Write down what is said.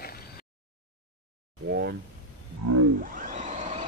One, go.